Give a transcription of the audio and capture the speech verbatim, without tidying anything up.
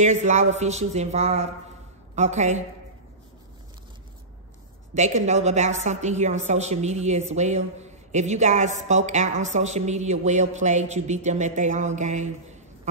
There's law officials involved, okay? They can know about something here on social media as well. If you guys spoke out on social media, well played. You beat them at their own game.